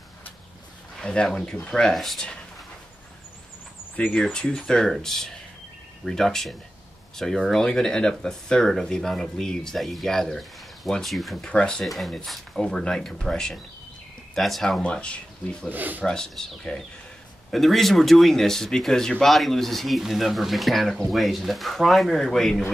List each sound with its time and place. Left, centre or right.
0.9 s speech: centre
3.9 s speech: centre
11.4 s speech: centre
11.8 s speech: centre
14.8 s speech: centre
15.7 s speech: right
16.0 s speech: centre